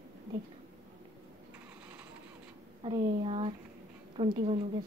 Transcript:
देखना। अरे यार 21 हो गया।